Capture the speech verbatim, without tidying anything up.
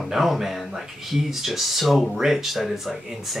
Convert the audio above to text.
No, man, like he's just so rich that it's like insane.